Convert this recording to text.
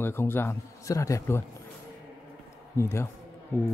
Người không gian rất là đẹp luôn. Nhìn thấy không?